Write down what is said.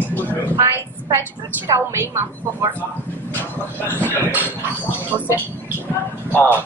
Mas pede pra tirar o menma, por favor. Você? Ah.